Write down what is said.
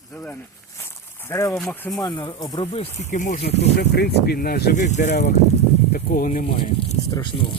Зелене. Дерева максимально обробив, скільки можна, то вже в принципі на живих деревах такого немає страшного.